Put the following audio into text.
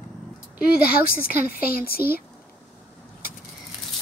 Ooh, the house is kind of fancy.